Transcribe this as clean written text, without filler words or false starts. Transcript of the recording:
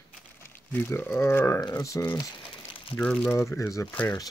These are, this is Your Love is a Prayer.